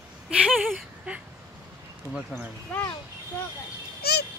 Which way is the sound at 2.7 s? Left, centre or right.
Left.